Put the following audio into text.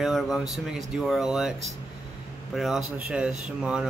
But I'm assuming it's DRLX, but it also says Shimano.